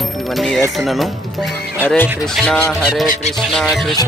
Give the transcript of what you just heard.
ఇవన్నీ వేస్తున్నాను. హరే కృష్ణ హరే కృష్ణ కృష్ణ.